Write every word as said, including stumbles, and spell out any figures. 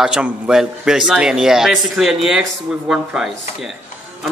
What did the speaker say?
Garchomp, well, basically like, an E X. Basically an E X with one prize, yeah.